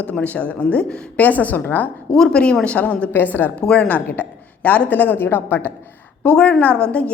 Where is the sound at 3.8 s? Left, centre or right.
Left.